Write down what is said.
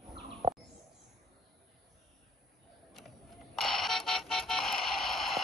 (no speech)